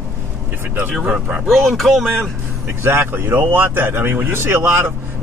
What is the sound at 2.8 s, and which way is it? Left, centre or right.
A man's voice, right.